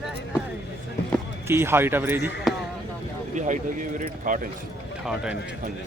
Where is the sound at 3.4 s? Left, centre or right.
Right.